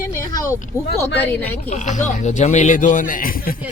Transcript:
ને હાવ ભૂકો કરી નાખી. તો જમી લીધું ને.